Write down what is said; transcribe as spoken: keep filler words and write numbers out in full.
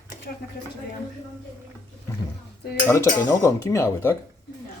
Czarne kreski wiem. Ale czekaj, no ogonki miały, tak? Nie.